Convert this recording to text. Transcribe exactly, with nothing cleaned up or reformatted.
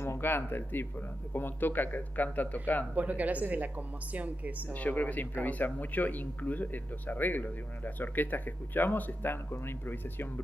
Cómo canta el tipo, ¿no? Cómo toca, canta tocando. Vos lo que hablas es de la conmoción que eso. Yo creo que se improvisa mucho, incluso en los arreglos. Digo, las orquestas que escuchamos están con una improvisación.